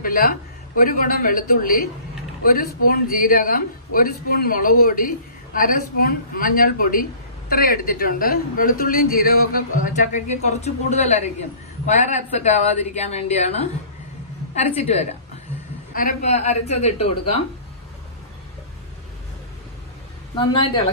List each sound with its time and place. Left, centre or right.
0.0 s speech: left
20.3 s speech: centre